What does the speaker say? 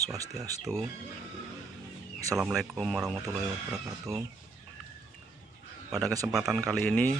Swastiastu. Assalamualaikum warahmatullahi wabarakatuh. Pada kesempatan kali ini